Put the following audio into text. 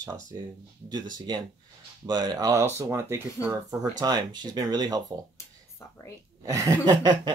House to do this again. But I also want to thank you for her time. She's been really helpful. It's all right.